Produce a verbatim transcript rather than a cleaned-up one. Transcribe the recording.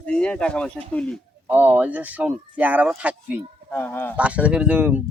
দিয়ে টাকা পয়সা তুলি। ও, ওই যে শোন, চ্যাংরা আবার থাকবি। হ্যাঁ হ্যাঁ। তার সাথে ফের যে।